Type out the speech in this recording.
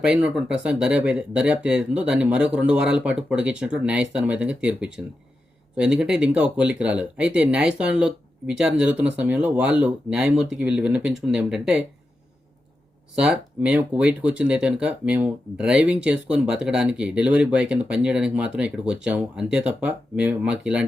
పైన ఉన్నటువంటి ప్రస్తుతానికి దర్యాప్తు ఏదైతుందో దాన్ని మరొక 2 వారాల పాటు పొడిగించినట్లు న్యాయస్థానం అయితే తీర్పు ఇచ్చింది. సో ఎందుకంటే ఇది ఇంకా ఒక కొలిక్కి రాలేదు. అయితే న్యాయస్థానంలో విచారణ జరుగుతున్న సమయంలో వాళ్ళు న్యాయమూర్తికి వీళ్ళు విన్నపించుకుంది ఏమిటంటే, సార్ మేము కువైట్కి వచ్చింది అయితే కనుక మేము డ్రైవింగ్ చేసుకొని బతకడానికి, డెలివరీ బాయ్ కింద పనిచేయడానికి మాత్రం ఇక్కడికి వచ్చాము, అంతే తప్ప మేము మాకు ఇలాంటి